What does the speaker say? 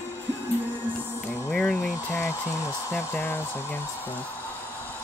They weirdly tag team the stepdads against the.